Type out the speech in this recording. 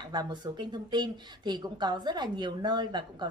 Và một số kênh thông tin thì cũng có rất là nhiều nơi và cũng có.